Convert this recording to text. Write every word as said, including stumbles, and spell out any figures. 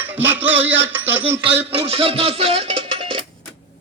মাত্র একটা গুণ চাই পুরুষের কাছে।